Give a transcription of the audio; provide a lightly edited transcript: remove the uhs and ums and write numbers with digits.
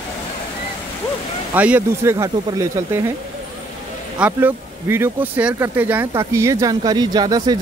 आइए दूसरे घाटों पर ले चलते हैं। आप लोग वीडियो को शेयर करते जाएं ताकि ये जानकारी ज़्यादा से।